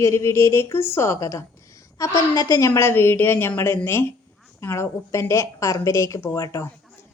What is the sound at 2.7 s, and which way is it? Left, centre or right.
A woman's voice, left.